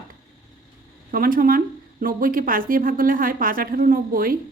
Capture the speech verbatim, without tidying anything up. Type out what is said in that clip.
সমান সমান নব্বইকে পাঁচ দিয়ে ভাগ করলে হয় পাঁচ আঠারো নব্বই।